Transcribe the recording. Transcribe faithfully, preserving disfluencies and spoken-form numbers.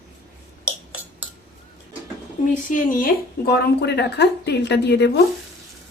মিশিয়ে নিয়ে গরম করে রাখা তেলটা দিয়ে দেব।